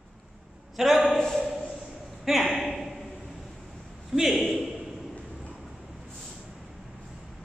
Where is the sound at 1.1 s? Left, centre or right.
Centre.